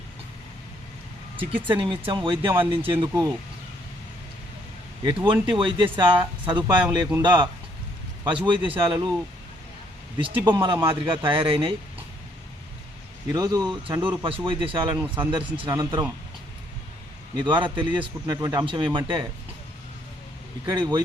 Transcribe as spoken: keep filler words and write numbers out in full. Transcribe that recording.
చికిత్స నిమిత్తం వైద్యం అందించేందుకు ఎటువంటి వైద్య సదుపాయం లేకుండా పశు వైద్యశాలలు దిష్టిబొమ్మల మాదిరిగా తయారైనాయి. ఈరోజు చండూరు పశు వైద్యశాలను సందర్శించిన అనంతరం మీ ద్వారా తెలియజేసుకుంటున్నటువంటి అంశం ఏమంటే, ఇక్కడి వైద్య.